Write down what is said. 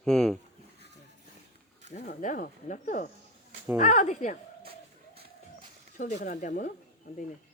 দেখো দেখো দেখতো। আর দিস না, সব দেখো না, যেমন দিনে।